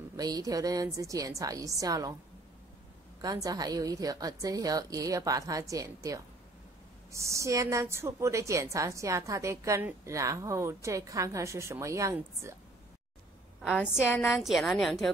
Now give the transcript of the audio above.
每一条的样子检查一下喽。刚才还有一条，这条也要把它剪掉。先呢，初步的检查一下它的根，然后再看看是什么样子。先呢剪了两条。